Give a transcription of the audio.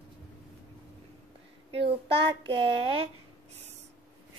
रूपा के।